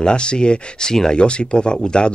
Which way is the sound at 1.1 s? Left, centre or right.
Left.